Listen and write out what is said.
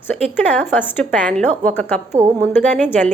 so ఇక్కడ first ప్యాన్లో ఒక కప్పు ముందుగానే జల్లి